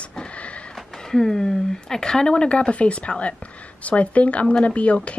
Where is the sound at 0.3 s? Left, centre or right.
Left.